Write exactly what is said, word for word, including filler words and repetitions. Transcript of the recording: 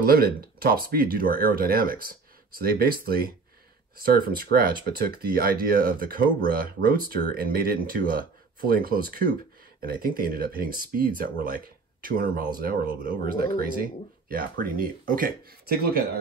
Limited top speed due to our aerodynamics. So they basically started from scratch, but took the idea of the Cobra Roadster and made it into a fully enclosed coupe. And I think they ended up hitting speeds that were like two hundred miles an hour, a little bit over. Isn't that crazy? Yeah, pretty neat. Okay, take a look at our